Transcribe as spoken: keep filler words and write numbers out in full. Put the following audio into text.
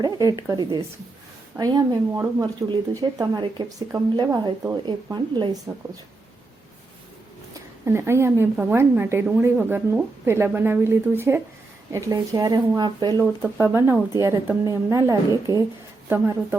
Add કરી દઈશું. અહીંયા મેં મોડું મરચું લીધું છે, તમારે કેપ્સિકમ લેવા હોય તો એ પણ લઈ શકો છો. અને અહીંયા મેં ભગવાન માટે ડુંગળી વગરનું પહેલાં બનાવી લીધું છે, એટલે જ્યારે હું આ પહેલો ઉત્તપ્પા બનાવું ત્યારે તમને એમ ના લાગે કે તમારું.